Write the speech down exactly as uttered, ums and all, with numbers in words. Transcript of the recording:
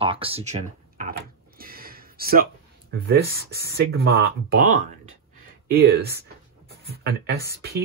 oxygen atom. So this sigma bond is an S P.